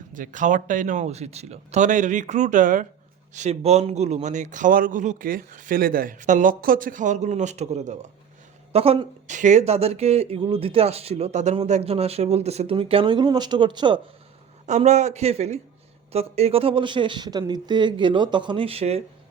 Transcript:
যে খাবারটাই নেওয়া উচিত ছিল। তখন এই রিক্রুটার সে বনগুলো মানে খাবারগুলোকে ফেলে দেয়। তার লক্ষ্য হচ্ছে খাবারগুলো নষ্ট করে দেওয়া। তখন সে তাদেরকে এগুলো দিতে আসছিল, তাদের মধ্যে একজন আসে বলতেছে, তুমি কেন এগুলো নষ্ট করছো, আমরা খেয়ে ফেলি। তো এই কথা বলে সে সেটা নিতে গেল, তখনই সে